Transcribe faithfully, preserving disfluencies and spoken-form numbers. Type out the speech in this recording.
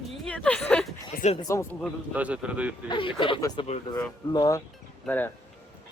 Василь, ти сам Тоже передаю привіт, якщо хтось тебе дивив. Ну, бере.